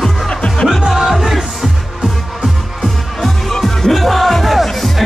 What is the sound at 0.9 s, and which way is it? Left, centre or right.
Speech, centre.